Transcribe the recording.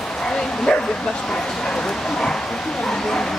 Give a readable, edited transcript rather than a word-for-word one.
Oui.